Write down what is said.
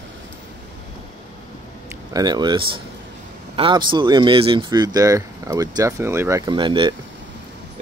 And it was absolutely amazing food there. I would definitely recommend it.